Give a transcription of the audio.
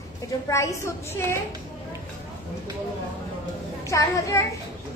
এটার প্রাইস হচ্ছে 4000।